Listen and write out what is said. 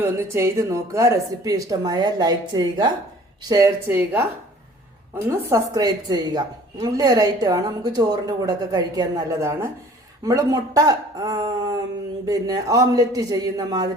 ഒന്ന് ചെയ്ത് നോക്കുക. റെസിപ്പി ഇഷ്ടമായ ലൈക്ക് ചെയ്യുക, ഷെയർ ചെയ്യുക, ഒന്ന് സബ്സ്ക്രൈബ് ചെയ്യുക. നല്ലൊരു ഐറ്റമാണ്, നമുക്ക് ചോറിന്റെ കൂടെ ഒക്കെ കഴിക്കാൻ നല്ലതാണ്. നമ്മൾ മുട്ട പിന്നെ ഓംലെറ്റ് ചെയ്യുന്ന മാതിരി.